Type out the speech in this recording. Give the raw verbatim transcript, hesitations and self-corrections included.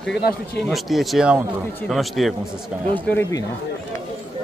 Cred că n-știu ce e. Nu știe ce e înăuntru, că nu știe cum se scanează. douăzeci de ori e bine.